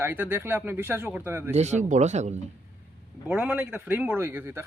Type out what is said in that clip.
এটা দেখলে আপনি বিশ্বাসও করতেন না। দেশি বড় ছাগল নেই। বড় মানে কি, ফ্রেম বড় হয়ে গেছে এটা।